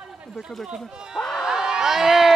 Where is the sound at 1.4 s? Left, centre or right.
Centre.